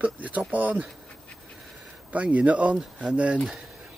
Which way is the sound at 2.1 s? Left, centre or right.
Right.